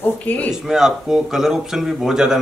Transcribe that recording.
Okay. तो इसमें आपको कलर ऑप्शन भी बहुत ज्यादा।